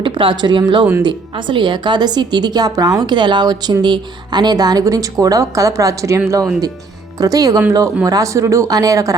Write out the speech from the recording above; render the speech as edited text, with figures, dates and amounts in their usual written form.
ప్రాచుర్యంలో ఉంది. అసలు ఏకాదశి తిథికి ఆ ప్రాముఖ్యత ఎలా వచ్చింది అనే దాని గురించి కూడా ఒక కథ ప్రాచుర్యంలో ఉంది. కృతయుగంలో మురాసురుడు అనే ఒక